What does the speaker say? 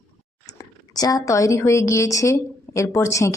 চা তৈরি হয়ে গিয়েছে, এরপর ছেঁকে।